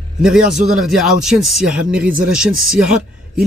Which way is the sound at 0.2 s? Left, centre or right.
Centre.